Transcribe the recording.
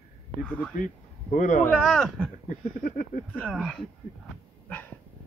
Hiep de piep. Hoera! Hoera!